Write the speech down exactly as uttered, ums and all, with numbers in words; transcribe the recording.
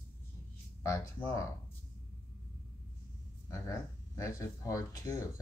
By tomorrow. Okay? That's a part two.